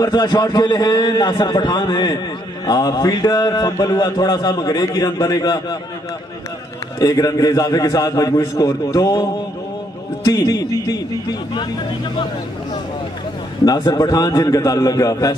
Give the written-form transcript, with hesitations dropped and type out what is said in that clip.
मरतबा शॉट खेले हैं, नासिर पठान है फील्डर, फंबल हुआ थोड़ा सा मगर एक ही रन बनेगा। एक रन के इजाफे के साथ मजमूई स्कोर 2-3। नासिर पठान जिनका ताल्लुक।